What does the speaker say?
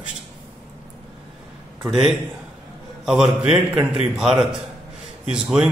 Today, our great country Bharat is going